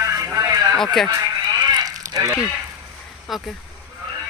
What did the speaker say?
Okay. Okay.